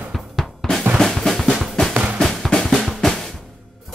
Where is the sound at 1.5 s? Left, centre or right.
Centre.